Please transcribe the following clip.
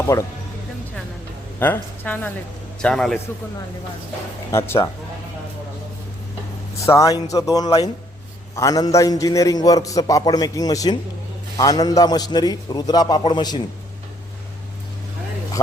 पापड. एकदम छान आले. हां. छान आले. छान आले. सुकून आले वाळून. अच्छा, 6 इंच दोन लाईन, आनंदा इंजिनिअरिंग वर्क्सचं पापड मेकिंग मशीन, आनंदा मशिनरी रुद्रा पापड मशीन.